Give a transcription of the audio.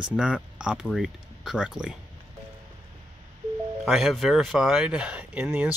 Does not operate correctly. I have verified in the